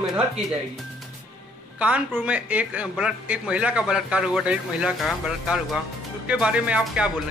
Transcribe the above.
में राहत की जाएगी। कानपुर में एक महिला का बलात्कार हुआ, दलित महिला का बलात्कार हुआ, उसके बारे में आप क्या बोलना?